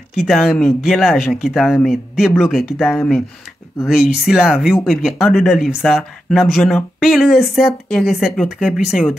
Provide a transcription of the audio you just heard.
Ki ta renmen gen lajan, ki ta renmen debloke, ki ta renmen reyisi lavi w, ebyen andedan liv sa, n ap jwenn anpil resèt, e resèt yo trè pwisan, yo.